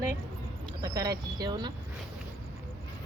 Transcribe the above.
आता करायची जेवण.